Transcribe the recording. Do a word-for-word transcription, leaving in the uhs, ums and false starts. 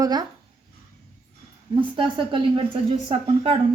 बघा, मस्त असं कलिंगडचा ज्यूस आपण काढून.